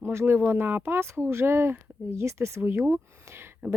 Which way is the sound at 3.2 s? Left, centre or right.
Right.